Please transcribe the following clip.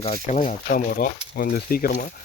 கிழங்கு அக்கா மரம் கொஞ்சம் சீக்கிரமாக.